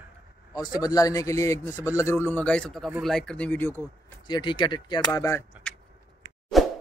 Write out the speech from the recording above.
और उससे बदला लेने के लिए एक दिन से बदला जरूर लूँगा गाइस। तब तक आप लोग लाइक कर दें वीडियो को। चलिए ठीक है, take care, bye bye.